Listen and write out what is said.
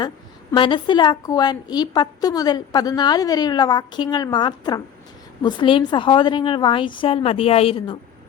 മനസ്സിലാക്കുവാൻ ഈ 10 മുതൽ 14 വരെയുള്ള വാക്യങ്ങൾ മാത്രം മുസ്ലിം സഹോദരങ്ങൾ വായിച്ചാൽ മതിയായിരുന്നു.